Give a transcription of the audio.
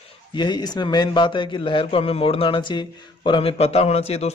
यही इसमें मेन बात है कि लहर को हमें मोड़ना आना चाहिए और हमें पता होना चाहिए दोस्तों।